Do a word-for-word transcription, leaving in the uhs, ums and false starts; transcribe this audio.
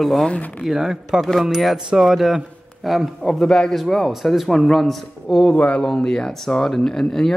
Along, you know, pocket on the outside uh, um, of the bag as well. So this one runs all the way along the outside, and, and, and you know,